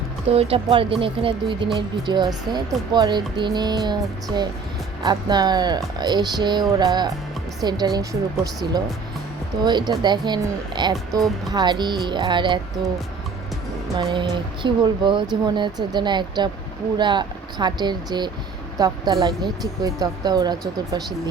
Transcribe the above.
তো এটা পরের দিন, এখানে 2 দিনের ভিডিও আছে। তো পরের দিনে হচ্ছে আপনার এসে ওরা সেন্টারিং শুরু করছিল। তো এটা দেখেন এত ভারী আর এত মানে কি বলবো যে মনে হচ্ছে যেন একটা পুরা খাটের যে তক্তা লাগে ঠিক ওই তক্তা ওরা চতুর্পাশে।